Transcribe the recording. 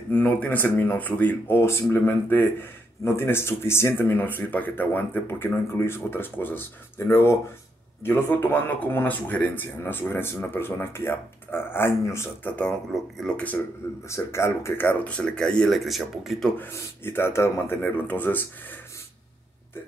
No tienes el minoxidil o simplemente no tienes suficiente minoxidil para que te aguante, porque no incluyes otras cosas. De nuevo, yo lo estoy tomando como una sugerencia de una persona que ya años ha tratado lo que es ser calvo, que cada rato se le caía, le crecía poquito y trata de mantenerlo. Entonces,